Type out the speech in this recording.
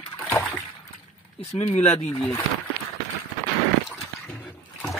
इसमें मिला दीजिए।